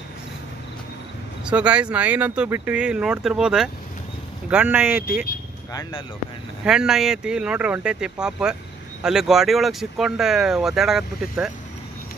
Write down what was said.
So guys, ನಾಯಿನಂತೂ ಬಿಟ್ವಿ. ಇಲ್ಲಿ ನೋಡ್ತಿರ್ಬೋದು, ಗಂಡ ನಾಯಿ ಐತಿ, ಗಂಡಲ್ಲೋ ಹೆಣ್ಣು ನಾಯಿ ಐತಿ. ಇಲ್ಲಿ ನೋಡ್ರಿ ಹೊಂಟೈತಿ ಪಾಪ. ಅಲ್ಲಿ ಗಾಡಿ ಒಳಗೆ ಸಿಕ್ಕೊಂಡು ಒದ್ದಾಡಕತ್ ಬಿಟ್ಟಿತ್ತು.